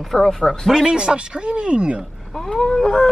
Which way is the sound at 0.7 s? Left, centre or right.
Right.